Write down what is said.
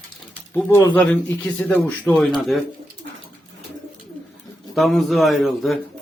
Bu bozların ikisi de uçtu oynadı. Damızı ayrıldı.